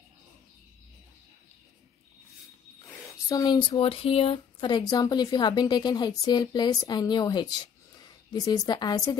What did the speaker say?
So means what here? For example, if you have been taken HCl plus NaOH, this is the acid,